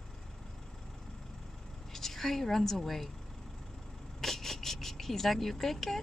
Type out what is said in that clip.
See how he runs away. He's like, you can get.